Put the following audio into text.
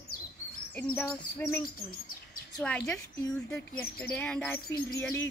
in the swimming pool. So I just used it yesterday and I feel really